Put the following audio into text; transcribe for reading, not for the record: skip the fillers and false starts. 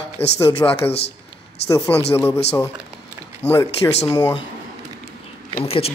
It's still dry because it's still flimsy a little bit, so I'm gonna let it cure some more. I'm gonna catch you.